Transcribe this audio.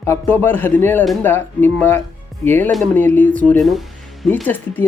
October 17ರಿಂದ ನಿಮ್ಮ ಏಳನೇ ಮನೆಯಲ್ಲಿ ಸೂರ್ಯನು ನೀಚ ಸ್ಥಿತಿಯಲ್ಲಿ.